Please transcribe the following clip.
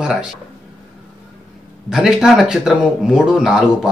రాశి ధనిష్టా నక్షత్రము 3, 4.